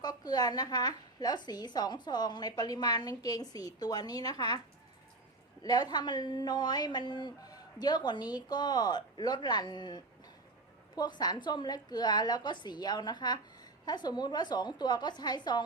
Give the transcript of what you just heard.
ก็เกลือนะคะ แล้วสีสองซองในปริมาณกางเกง4ตัวนี้นะคะ แล้วถ้ามันน้อยมันเยอะกว่านี้ก็ลดหลั่น พวกสารส้มและเกลือแล้วก็สีเอานะคะ ถ้าสมมุติว่า2ตัวก็ใช้ซอง